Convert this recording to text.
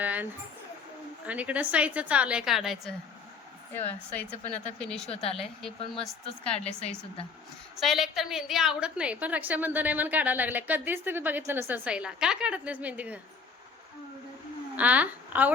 आणि इकडं सईचं चालू आहे काढायचं. हे बघा, सईचं पण आता फिनिश होत आलंय. हे पण मस्तच काढले सई सुद्धा. सईला एकतर मेहंदी आवडत नाही, पण रक्षाबंधन आहे म्हणून काढायला लागले. कधीच तुम्ही बघितलं नसेल सईला. का काढत नाहीस मेहंदी? आ आवड.